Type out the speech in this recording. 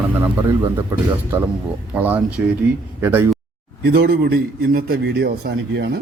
എന്ന നമ്പറിൽ ബന്ധപ്പെടുക. സ്ഥലം വളാഞ്ചേരി, എടയൂർ. ഇതോടുകൂടി ഇന്നത്തെ വീഡിയോ അവസാനിക്കുകയാണ്.